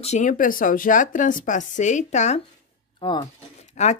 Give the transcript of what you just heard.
Pessoal, já transpassei, tá? Ó, aqui.